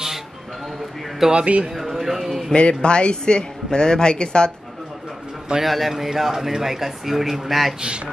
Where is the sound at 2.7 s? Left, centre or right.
Left.